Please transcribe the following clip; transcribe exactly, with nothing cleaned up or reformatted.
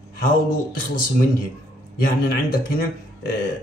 حاولوا تخلصوا منها. يعني عندك هنا. آه،